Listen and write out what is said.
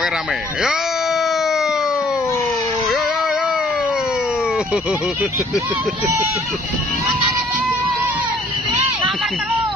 Rame. Yo! Yo yo yo.